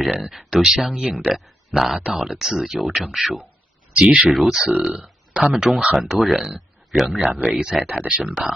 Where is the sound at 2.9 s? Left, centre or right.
Right.